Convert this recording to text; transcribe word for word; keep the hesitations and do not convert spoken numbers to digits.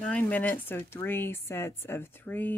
Nine minutes, so three sets of three.